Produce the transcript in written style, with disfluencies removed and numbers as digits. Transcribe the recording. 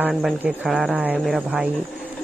बन के खड़ा रहा है मेरा भाई।